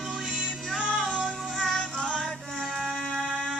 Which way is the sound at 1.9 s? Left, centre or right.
Centre.